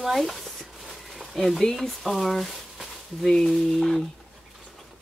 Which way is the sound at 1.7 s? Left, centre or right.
Centre.